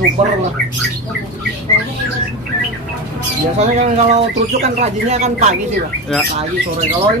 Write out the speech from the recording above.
Super lah. Biasanya kan kalau terucuk kan rajinnya kan pagi sih, Pak. Ya. Pagi sore. Kalau